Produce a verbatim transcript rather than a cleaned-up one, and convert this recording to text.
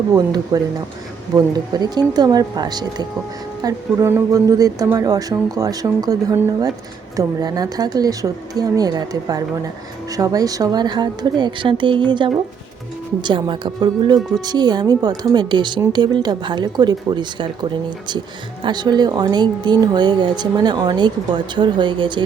বন্ধু করে নাও, বন্ধু করে কিন্তু আমার পাশে থেকো। আর পুরনো বন্ধুদের তো আমার অসংখ্য অসংখ্য ধন্যবাদ, তোমরা না থাকলে সত্যি আমি এগাতে পারবো না। সবাই সবার হাত ধরে একসাথে এগিয়ে যাব। জামা কাপড়গুলো গুছিয়ে আমি প্রথমে ড্রেসিং টেবিলটা ভালো করে পরিষ্কার করে নিচ্ছি। আসলে অনেক দিন হয়ে গেছে, মানে অনেক বছর হয়ে গেছে।